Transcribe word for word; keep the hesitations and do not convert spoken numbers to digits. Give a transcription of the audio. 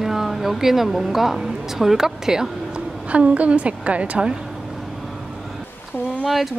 야, 여기는 뭔가 절 같아요. 황금 색깔 절. 정말.